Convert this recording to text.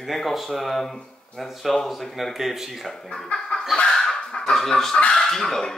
Ik denk als net hetzelfde als dat je naar de KFC gaat, denk ik. Dat is een dino.